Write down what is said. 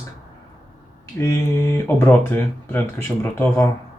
I obroty, prędkość obrotowa.